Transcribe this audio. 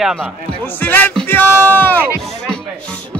Llama? ¡Un silencio!